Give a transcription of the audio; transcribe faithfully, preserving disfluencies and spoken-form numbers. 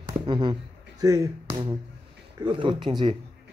Mhm, Sì. mhm. Che cosa? Tutti sì.